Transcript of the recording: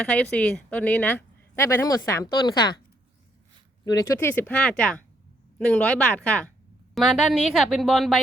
นะคะ FC ต้นนี้นะ ได้ไปทั้งหมด3ต้นค่ะ อยู่ในชุดที่15จ้ะ100 บาทค่ะ มาด้านนี้ค่ะ เป็นบอนใบ